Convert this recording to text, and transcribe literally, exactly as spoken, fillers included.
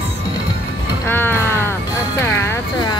Ah, that's alright, that's alright.